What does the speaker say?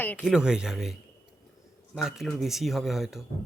Kilo হয়ে যাবে বা 1 কিলোর বেশি হবে হয়তো।